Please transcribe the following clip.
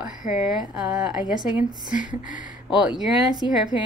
Her, I guess I can, well, you're gonna see her appearance.